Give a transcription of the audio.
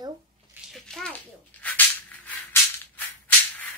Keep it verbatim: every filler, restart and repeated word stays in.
Chocalho.